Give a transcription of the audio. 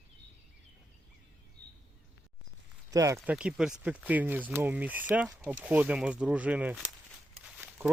Так, такі перспективні знов місця. Обходимо з дружиною.